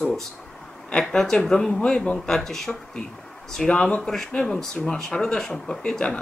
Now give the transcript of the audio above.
Source. একটা হচ্ছে ব্রহ্ম এবং তার যে শক্তি, শ্রীরামকৃষ্ণ এবং শ্রীমা সারদা সম্পর্কে জানা।